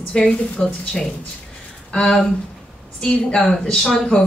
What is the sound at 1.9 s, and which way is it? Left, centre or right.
Speech, left.